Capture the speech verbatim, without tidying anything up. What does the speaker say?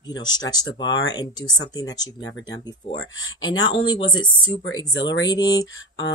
you know, stretch the bar and do something that you've never done before. And not only was it super exhilarating, um,